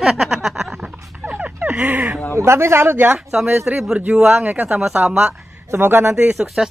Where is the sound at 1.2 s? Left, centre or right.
Right.